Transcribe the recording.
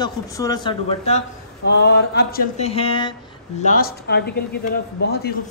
खूबसूरत सा दुपट्टा। और अब चलते हैं लास्ट आर्टिकल की तरफ। बहुत ही।